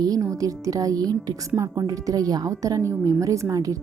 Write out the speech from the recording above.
ಏನು ಓದಿರ್ತೀರಾ, ಏನು ಟ್ರಿಕ್ಸ್ ಮಾಡ್ಕೊಂಡಿರ್ತೀರಾ, ಯಾವ ಥರ ನೀವು ಮೆಮೊರೈಸ್ ಮಾಡಿರ್ತೀರ.